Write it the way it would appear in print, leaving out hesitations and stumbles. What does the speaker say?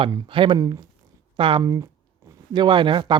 ให้มัน ตาม เรียกว่านะตาม